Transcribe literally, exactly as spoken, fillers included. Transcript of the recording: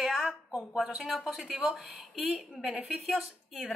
A con cuatro signos positivos y beneficios hidratantes.